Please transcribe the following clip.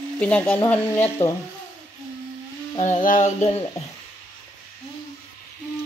Pinag-anuhan niya to. Ano tawag doon?